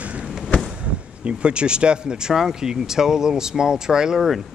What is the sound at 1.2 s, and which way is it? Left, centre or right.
Speech, right.